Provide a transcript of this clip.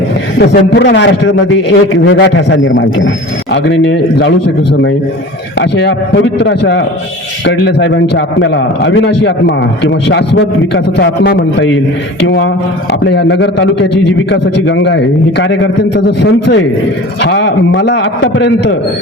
तर संपूर्ण महाराष्ट्रामध्ये एक वेगळा ठसा निर्माण केला. अग्नीने जाळू शकत नाही. अशा या पवित्र अशा कर्डिले साहेबांच्या आत्म्याला अविनाशी आत्मा किंवा शाश्वत विकासाचा आत्मा म्हणता येईल किंवा आपल्या ह्या नगर तालुक्याची जी विकासाची गंगा आहे, ही कार्यकर्त्यांचा जो संच आहे, हा मला आत्तापर्यंत.